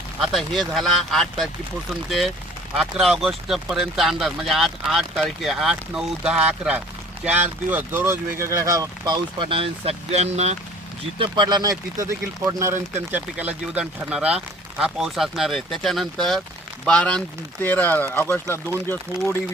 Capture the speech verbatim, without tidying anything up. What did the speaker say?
आता हे झाला आठ तारखेपासून ते अकरा ऑगस्टपर्यंत अंदाज, म्हणजे आठ आठ तारखे आठ नऊ दहा अकरा चार दिवस दररोज वेगवेगळ्या गावात पाऊस पडणार आणि सगळ्यांना जिथं पडला नाही तिथं देखील पडणार आणि त्यांच्या पिकाला जीवदान ठरणारा हा पाऊस असणार आहे. त्याच्यानंतर बारा आणि तेरा ऑगस्टला दोन दिवस थोडी.